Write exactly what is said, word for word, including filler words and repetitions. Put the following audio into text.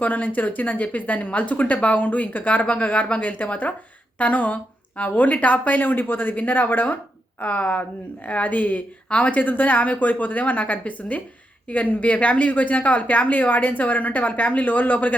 కోణం నుంచి వచ్చిందని చెప్పేసి దాన్ని మలుచుకుంటే బాగుండు. ఇంకా గార్భంగా గార్భంగా వెళ్తే మాత్రం తను ఓన్లీ టాప్ ఫైవ్లో ఉండిపోతుంది. విన్నర్ అవ్వడం అది ఆమె చేతులతోనే ఆమె కోల్పోతుందేమో నాకు అనిపిస్తుంది. ఇక ఫ్యామిలీకి వచ్చినాక వాళ్ళ ఫ్యామిలీ ఆడియన్స్ ఎవరైనా ఉంటే వాళ్ళ ఫ్యామిలీలో లోపలికి.